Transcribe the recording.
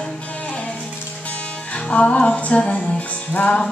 Off to the next round.